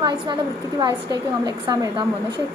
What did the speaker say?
വായിച്ച് നല്ല വൃത്തിക്ക് വായിച്ചിട്ടായിരിക്കും നമ്മൾ എക്സാം എഴുതാൻ പോകുന്നത്. പക്ഷേ